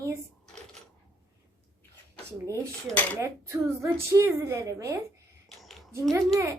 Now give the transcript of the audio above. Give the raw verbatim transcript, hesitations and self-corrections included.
Şimdi şöyle tuzlu cheese'lerimiz. Cingöz ne?